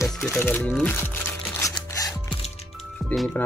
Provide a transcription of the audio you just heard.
Kita kali ini. Ini.